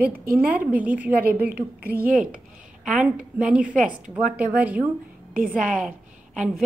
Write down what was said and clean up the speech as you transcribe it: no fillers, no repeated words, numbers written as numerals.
With inner belief, you are able to create and manifest whatever you desire. And